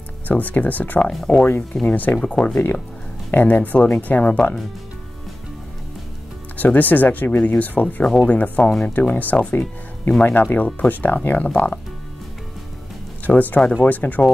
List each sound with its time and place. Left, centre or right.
0.3 s speech: left
2.4 s speech: centre
3.3 s speech: left
6.5 s speech: left
13.3 s speech: left